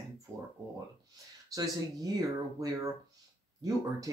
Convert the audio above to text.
And for all. So it's a year where you are taking